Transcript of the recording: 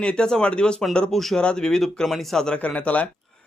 नेत्याचा वाढदिवस पंढरपूर शहरात विविध उपक्रमांनी साजरा करण्यात आला.